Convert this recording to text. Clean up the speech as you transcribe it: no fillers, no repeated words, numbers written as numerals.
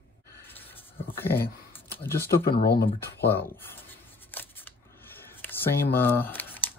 Okay, I just opened roll number 12. Same